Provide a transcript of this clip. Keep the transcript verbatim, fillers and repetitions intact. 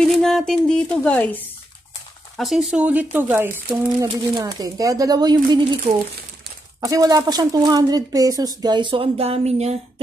Bili natin dito, guys. As in, sulit to, guys, itong nabili natin. Kaya dalawa yung binili ko. Kasi wala pa siyang two hundred pesos, guys. So, ang dami niya.